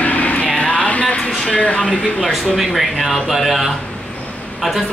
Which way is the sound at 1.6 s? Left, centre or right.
Left.